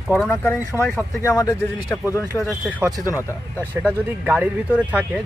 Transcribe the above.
করোনাকালীন সময় সবথেকে আমাদের যে জিনিসটা প্রয়োজন ছিল হচ্ছে সচেতনতা। তা সেটা যদি গাড়ির ভিতরে থাকে,